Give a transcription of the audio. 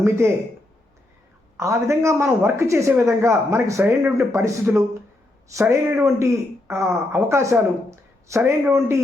నమ్మితే ఆ విధంగా మనం వర్క్ చేసే విధంగా మనకి సరైనటువంటి పరిస్థితులు, సరైనటువంటి అవకాశాలు, సరైనటువంటి.